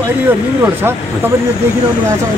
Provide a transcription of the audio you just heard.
अहिले यो ring road छ, तपाईँले यो देखिरहनु भएको छ।